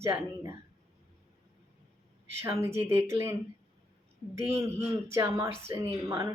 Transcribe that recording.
জানি না। স্বামীজি দেখলেন দীনহীন চামার শ্রেণীর মানুষ।